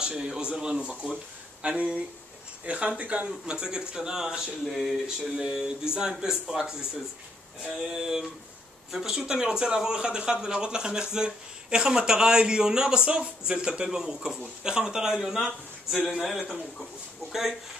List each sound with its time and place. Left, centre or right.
0.0 s a man's voice: centre
3.4 s a man's voice: centre